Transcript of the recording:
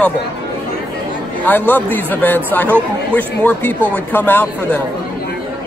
Trouble. I love these events. I wish more people would come out for them.